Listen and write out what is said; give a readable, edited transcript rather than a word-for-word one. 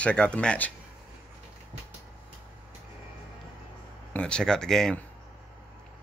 Check out the match. I'm gonna check out the game.